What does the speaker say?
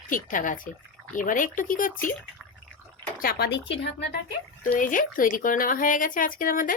ঠিকঠাক আছে। এবারে একটু কি করছি, চাপা দিচ্ছি ঢাকনাটাকে। তো এই যে তৈরি করে নেওয়া হয়ে গেছে আজকের আমাদের।